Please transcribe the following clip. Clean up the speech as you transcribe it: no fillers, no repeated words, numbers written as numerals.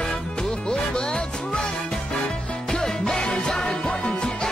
Oh, that's right. Good manners are important to